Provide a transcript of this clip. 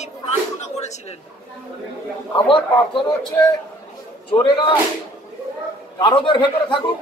প্রার্থনা করেছিলেন? আমার প্রার্থনা হচ্ছে চোরেরা গারদের ভেতরে থাকুক।